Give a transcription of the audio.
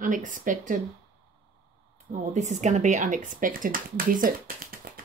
Unexpected. Oh, this is going to be an unexpected visit.